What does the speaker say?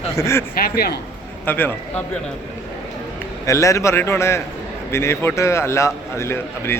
ഹാപ്പിയാണോ? ഹാപ്പിയാണോ? ഹാപ്പിയാണ്. എല്ലാവരും പറഞ്ഞിട്ട് വേണേ വിനയ് ഫോർട്ട് അല്ല അതിൽ അഭിനയിച്ചത്.